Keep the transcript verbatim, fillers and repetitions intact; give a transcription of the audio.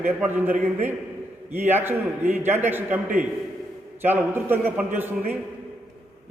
ఏర్పాటు చేయడం జరిగింది. ఈ యాక్షన్ ఈ joint action committee చాలా ఉధృతంగా పనిచేస్తుంది.